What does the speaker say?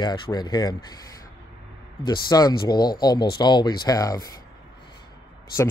Ash Red Hen, the sons will almost always have some